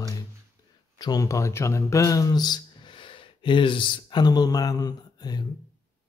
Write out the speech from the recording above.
Drawn by John M. Burns. Here's Animal Man.